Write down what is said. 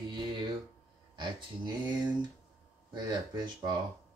You afternoon with a fishbowl.